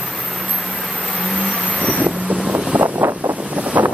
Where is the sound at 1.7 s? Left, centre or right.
Left.